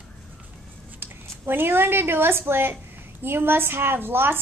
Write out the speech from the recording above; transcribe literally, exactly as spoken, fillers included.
When you learn to do a split, you must have lots